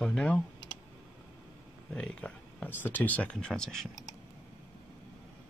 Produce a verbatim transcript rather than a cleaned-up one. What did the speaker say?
Go now. There you go. That's the two second transition.